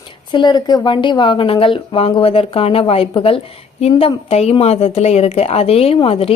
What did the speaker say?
சிலருக்கு வண்டி வாகனங்கள் வாங்குவதற்கான வாய்ப்புகள் இந்த தை மாதத்துல இருக்கு. அதே மாதிரி.